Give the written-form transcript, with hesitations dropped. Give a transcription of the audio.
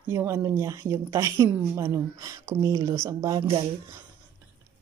Yung ano niya, yung time, ano, kumilos, ang bagal.